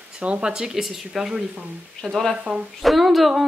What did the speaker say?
C'est vraiment pratique et c'est super joli, enfin, j'adore la forme. Venons de